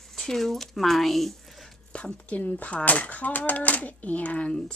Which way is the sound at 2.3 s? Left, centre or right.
Left.